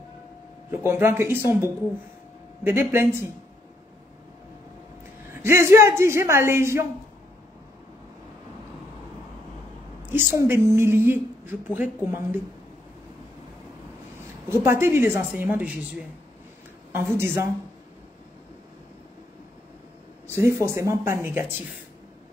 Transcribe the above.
Je comprends qu'ils sont beaucoup. Des plenty. Jésus a dit, j'ai ma légion. Ils sont des milliers. Je pourrais commander. Repartez lire les enseignements de Jésus, hein, en vous disant, ce n'est forcément pas négatif.